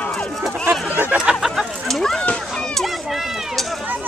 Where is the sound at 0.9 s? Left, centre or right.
Right.